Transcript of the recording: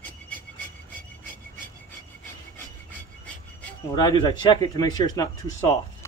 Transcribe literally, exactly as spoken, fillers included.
And what I do is I check it to make sure it's not too soft.